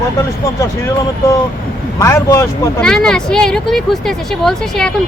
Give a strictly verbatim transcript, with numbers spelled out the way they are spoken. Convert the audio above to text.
পঁয়তাল্লিশ পঞ্চাশ হিরো আলমের তো মায়ের বয়স পঁয়তাল্লিশ। না না, সে এরকমই খুঁজতেছে। সে বলছে সে এখন।